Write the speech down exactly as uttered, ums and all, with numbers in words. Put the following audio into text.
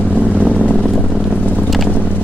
(no speech)